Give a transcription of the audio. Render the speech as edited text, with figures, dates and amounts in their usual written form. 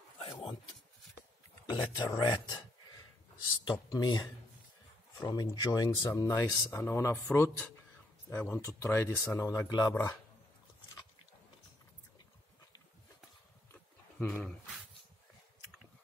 I won't let a rat stop me from enjoying some nice Annona fruit. I want to try this Annona glabra.